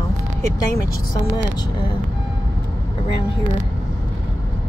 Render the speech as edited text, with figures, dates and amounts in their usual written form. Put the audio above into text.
It damaged so much around here.